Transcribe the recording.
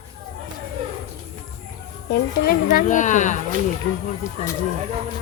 এমনি আমি জানি। অনেকদিন পর দিতাম।